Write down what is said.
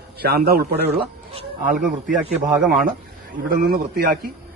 ശാന്ത ഉൾപ്പെടെയുള്ള ആളുകൾ വൃത്തിയാക്കിയ ഭാഗമാണ്. ഇവിടെ നിന്ന് വൃത്തിയാക്കി.